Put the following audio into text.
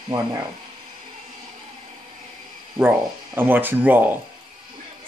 What now? Raw. I'm watching Raw.